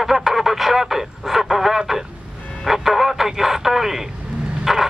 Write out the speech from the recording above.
Тому пробачати, забувати, віддавати історії ті.